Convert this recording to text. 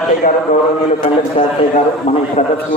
గారు, గౌరవనీయులు కండెం శాస్త్రి గారు మన ఈ ప్రదర్శన.